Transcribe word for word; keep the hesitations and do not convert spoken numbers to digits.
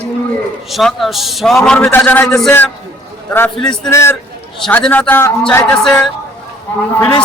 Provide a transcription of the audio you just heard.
সহমর্মিতা জানাইতেছে। তারা ফিলিস্তিনের স্বাধীনতা চাইতেছে। ফিলিস্তিন।